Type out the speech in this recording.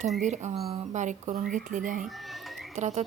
कोथिंबीर बारीक करून घेतलेली आहे. तर आता.